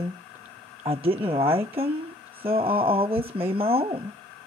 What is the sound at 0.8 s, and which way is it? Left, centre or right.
Speech, right.